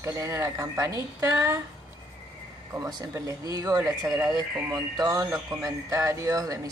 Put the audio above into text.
Que le den a la campanita. Como siempre les digo, les agradezco un montón los comentarios de mis